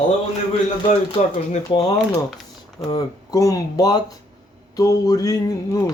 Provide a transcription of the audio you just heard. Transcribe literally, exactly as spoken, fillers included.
Але вони виглядають також непогано. Е, Комбат Таурін, ну,